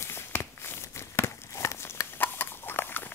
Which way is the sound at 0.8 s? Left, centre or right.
Left.